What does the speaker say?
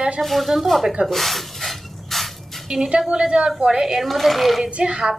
আসা পর্যন্ত অপেক্ষা করছি। চিনিটা গলে যাওয়ার পরে এর মধ্যে দিয়ে দিচ্ছি হাফ